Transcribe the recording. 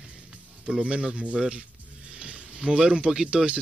Por lo menos mover un poquito este.